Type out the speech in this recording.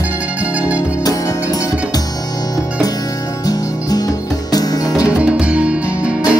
(no speech)